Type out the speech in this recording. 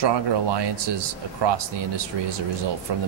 Stronger alliances across the industry as a result, from the